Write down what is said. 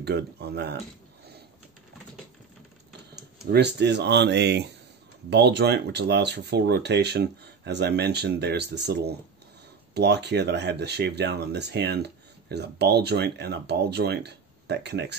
Good on that. The wrist is on a ball joint, which allows for full rotation. As I mentioned, there's this little block here that I had to shave down on this hand. There's a ball joint and a ball joint that connects.